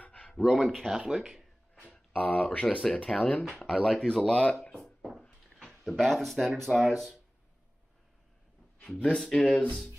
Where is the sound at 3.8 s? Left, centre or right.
Centre.